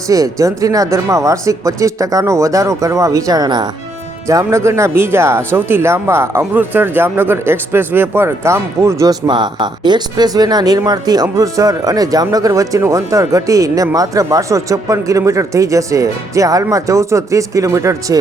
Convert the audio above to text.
જંત્રીના દરમાં વાર્ષિક 25%નો વધારો કરવા વિચારણા. જામનગરના બીજા સૌથી લાંબા અમૃતસર જામનગર એક્સપ્રેસ વે પર કામ પૂરજોશમાં. એક્સપ્રેસ વેના નિર્માણથી અમૃતસર અને જામનગર વચ્ચેનું અંતર ઘટીને માત્ર 1256 કિલોમીટર થઈ જશે, જે હાલમાં 1430 કિલોમીટર છે.